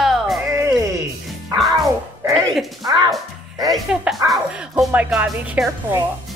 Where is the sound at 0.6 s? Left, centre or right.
Centre.